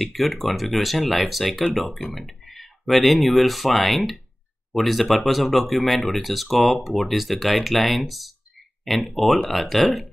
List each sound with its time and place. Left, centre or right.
0.0 s speech: centre
2.1 s a sound: centre
2.9 s speech: centre